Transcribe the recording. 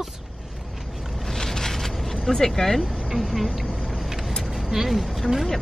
Is it good? Mm-hmm. I'm gonna get